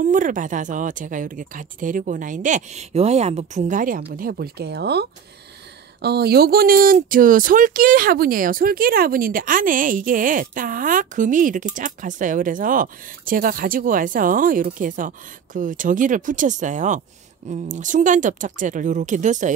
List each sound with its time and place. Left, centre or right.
0.0 s speech: right